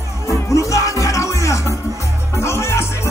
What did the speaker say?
You can't get away. I want you sing.